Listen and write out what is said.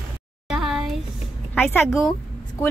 Guys. Hi Sagu. School.